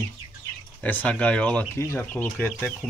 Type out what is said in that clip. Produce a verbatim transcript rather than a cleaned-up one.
Essa gaiola aqui, já coloquei até comida.